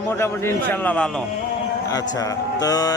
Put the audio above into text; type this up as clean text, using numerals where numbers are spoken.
মোটামুটি ইনশাল্লাহ ভালো। আচ্ছা, তো।